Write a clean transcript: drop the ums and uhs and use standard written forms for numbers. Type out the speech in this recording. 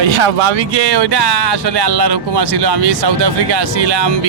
ভাবিকে ওইটা আসলে আল্লাহর হুকুম আছিল। আমি সাউথ আফ্রিকা আসছিলাম।